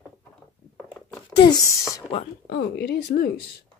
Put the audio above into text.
This one. Oh, it is loose.